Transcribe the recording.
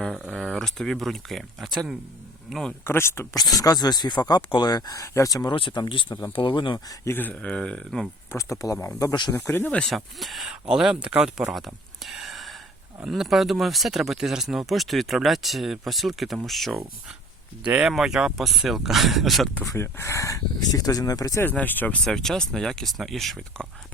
Ростові бруньки. А це, ну, коротше, просто сказую свій факап, коли я в цьому році там дійсно там половину їх ну, просто поламав. Добре, що не вкорінилися, але така от порада. Ну, напевно, думаю, все, треба йти зараз на нову пошту, відправляти посилки, тому що де моя посилка? Жартую. Всі, хто зі мною працює, знають, що все вчасно, якісно і швидко.